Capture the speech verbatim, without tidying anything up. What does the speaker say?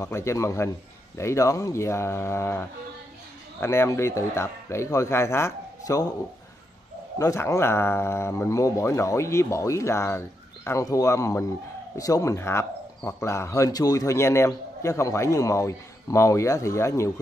Hoặc là trên màn hình để đón và anh em đi tự tập để coi khai thác số. Nói thẳng là mình mua bổi nổi với bổi là ăn thua mình cái số mình hạp hoặc là hên xui thôi nha anh em, chứ không phải như mồi. Mồi á thì nhiều khi.